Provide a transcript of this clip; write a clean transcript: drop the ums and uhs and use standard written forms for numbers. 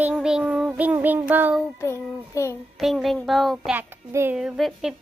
Bing, bing, bing, bing, bo, bing, bing, bing, bing, bo, back, boo, boo, boo.